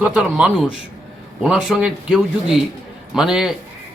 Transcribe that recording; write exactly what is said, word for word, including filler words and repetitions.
কলকাতার মানুষ ওনার সঙ্গে কেউ যদি মানে।